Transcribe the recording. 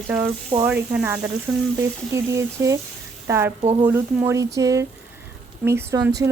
যাওয়ার পর এখানে আদা রসুন পেস্ট দিয়ে দিয়েছে, তারপর হলুদ মরিচের মিশ্রণ ছিল।